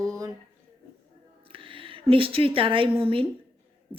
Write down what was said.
নিশ্চয়ই তারাই মুমিন।